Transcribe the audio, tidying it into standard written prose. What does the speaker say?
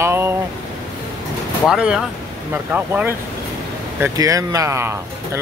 Juárez, ¿verdad? El Mercado Juárez. Aquí en la